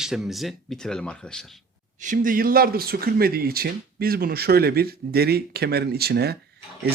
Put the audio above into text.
İşlemimizi bitirelim arkadaşlar. Şimdi yıllardır sökülmediği için biz bunu şöyle bir deri kemerin içine.